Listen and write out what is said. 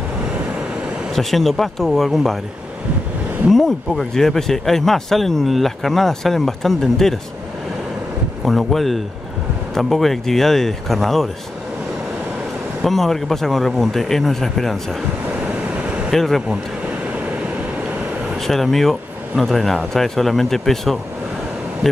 Trayendo pasto o algún bagre. Muy poca actividad de peces. Es más, las carnadas salen bastante enteras. Con lo cual tampoco hay actividad de descarnadores. Vamos a ver qué pasa con el repunte. Es nuestra esperanza. El repunte. Allá el amigo no trae nada, trae solamente peso de